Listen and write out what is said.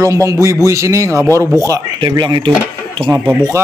Lubang bui-bui sini, baru buka. Dia bilang itu untuk apa? Buka.